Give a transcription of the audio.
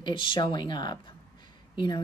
It's showing up. You know,